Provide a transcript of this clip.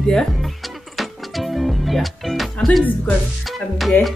Yeah, I'm doing this because I'm here.